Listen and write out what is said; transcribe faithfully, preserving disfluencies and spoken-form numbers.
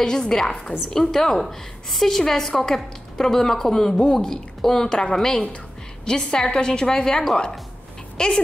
Gráficas. Então, se tivesse qualquer problema como um bug ou um travamento, de certo a gente vai ver agora. Esse